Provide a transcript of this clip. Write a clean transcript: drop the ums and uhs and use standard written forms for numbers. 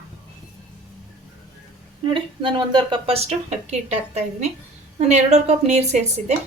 ನೋಡಿ, ನಾನು 1.5 ಕಪ್ಪಷ್ಟು ಅಕ್ಕಿ ಹಿಟ್ಟು ಹಾಕ್ತಾಯಿದ್ದೀನಿ. ನಾನು 2.5 ಕಪ್ ನೀರು ಸೇರಿಸಿದ್ದೆ.